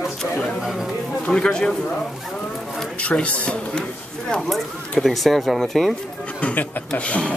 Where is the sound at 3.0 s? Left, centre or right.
Left.